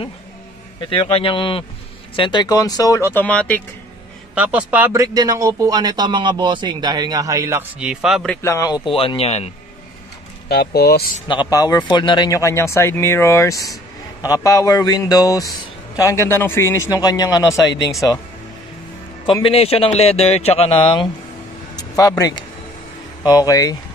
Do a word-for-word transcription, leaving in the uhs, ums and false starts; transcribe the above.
Ito yung kanyang center console, automatic. Tapos fabric din ang upuan nito mga bossing, dahil nga Hilux G, fabric lang ang upuan niyan. Tapos naka-power fold na rin yung kanyang side mirrors, naka-power windows, tsaka ang ganda ng finish ng kanyang ano sidings oh. Combination ng leather tsaka ng fabric. Okay.